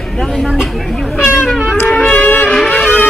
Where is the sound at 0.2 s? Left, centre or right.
Centre.